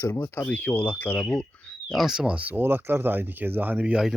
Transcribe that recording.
Mı? Tabii ki oğlaklara bu yansımaz. Oğlaklar da aynı keza hani bir yaylım.